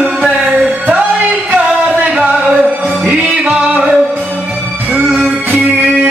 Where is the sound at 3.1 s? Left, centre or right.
Right.